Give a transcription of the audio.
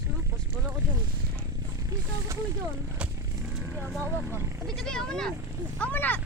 Pospon ako dyan. Sige, hawak mo dyan. Sige, hawak ka. Tabi, tabi, ako na. Ako na.